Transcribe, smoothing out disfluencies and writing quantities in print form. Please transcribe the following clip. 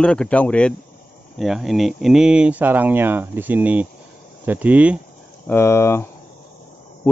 Ular gedang urit ya, ini sarangnya di sini. Jadi.